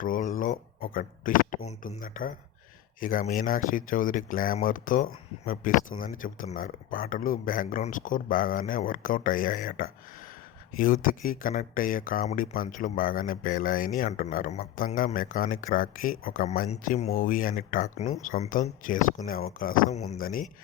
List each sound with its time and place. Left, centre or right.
0.0 s speech: left